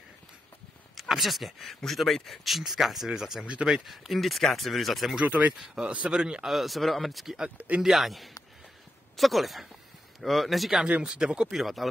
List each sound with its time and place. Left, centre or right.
0.9 s speech: centre
3.4 s speech: right
3.7 s speech: centre
5.2 s speech: right
6.0 s speech: right
6.4 s speech: centre
7.5 s speech: right
7.8 s speech: centre
11.1 s speech: right
11.5 s speech: centre